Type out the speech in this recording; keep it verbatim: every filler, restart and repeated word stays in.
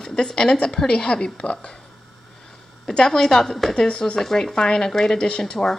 This, and it's a pretty heavy book. But definitely thought that this was a great find, a great addition to our